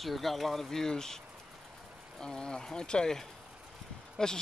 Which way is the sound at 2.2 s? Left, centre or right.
Centre.